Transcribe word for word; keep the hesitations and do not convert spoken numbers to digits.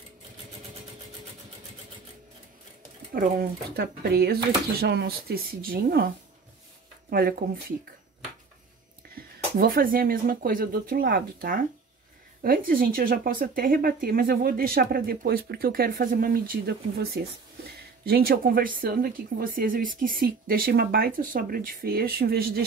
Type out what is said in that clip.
Pronto, tá preso aqui já o nosso tecidinho, ó. Olha como fica. Vou fazer a mesma coisa do outro lado, tá? Antes, gente, eu já posso até rebater, mas eu vou deixar pra depois, porque eu quero fazer uma medida com vocês. Gente, eu conversando aqui com vocês, eu esqueci. Deixei uma baita sobra de fecho, em vez de deixar